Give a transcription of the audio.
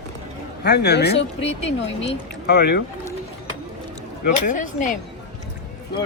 Hi, Noemi. You're so pretty, Noemi. How are you? You okay? What's his name?